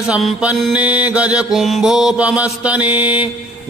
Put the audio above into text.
संपन्ने गजकुम्भोपमस्तने।